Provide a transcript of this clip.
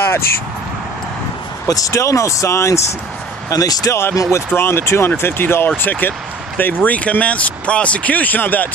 But still no signs, and they still haven't withdrawn the $250 ticket. They've recommenced prosecution of that.